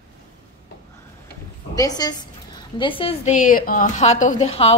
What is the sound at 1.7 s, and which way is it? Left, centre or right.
A woman's voice, centre.